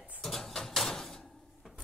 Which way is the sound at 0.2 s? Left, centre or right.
Centre.